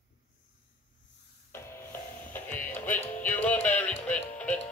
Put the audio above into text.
We wish you a Merry Christmas.